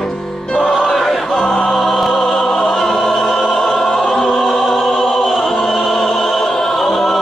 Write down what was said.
My heart.